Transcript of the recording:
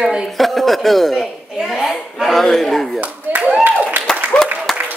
Go in faith. Amen. Hallelujah.